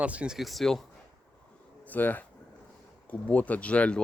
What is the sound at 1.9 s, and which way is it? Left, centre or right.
Speech, left.